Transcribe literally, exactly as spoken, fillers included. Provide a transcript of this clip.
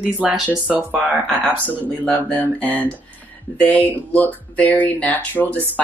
These lashes so far, I absolutely love them, and they look very natural despite